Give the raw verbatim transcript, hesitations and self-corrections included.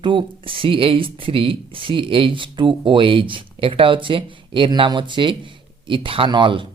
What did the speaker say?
Two C H three C H two O H একটা হচ্ছে, এর নাম হচ্ছে ইথানল।